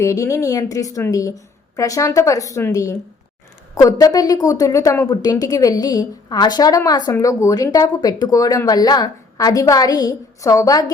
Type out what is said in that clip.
వేడిని నియంత్రిస్తుంది, ప్రశాంతపరుస్తుంది. కొత్త పెళ్లి కూతుళ్ళు తమ పుట్టింటికి వెళ్ళి ఆషాఢ మాసంలో గోరింటాకు పెట్టుకోవడం వల్ల అది వారి సౌభాగ్య.